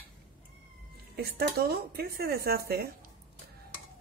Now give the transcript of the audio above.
Está todo que se deshace.